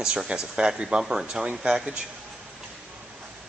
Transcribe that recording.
This truck has a factory bumper and towing package.